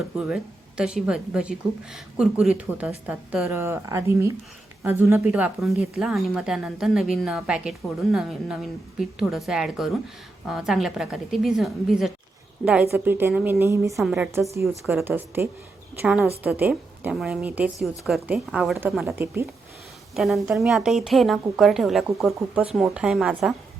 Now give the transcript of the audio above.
भरपूर वेळ, तशी भजी खूप कुरकुरीत होत असतात. तर आधी मी जुनं पीठ वापरून घेतलं आणि मग त्यानंतर नवीन पॅकेट फोडून नवीन नवीन पीठ थोडंसं ॲड करून चांगल्या प्रकारे ते भिजत. डाळीचं पीठ आहे ना, मी नेहमी सम्राटचंच यूज करत असते, छान असतं ते, त्यामुळे मी तेच यूज करते, आवडतं मला ते पीठ. त्यानंतर मी आता इथे ना कुकर ठेवला, कुकर खूपच मोठा आहे माझा.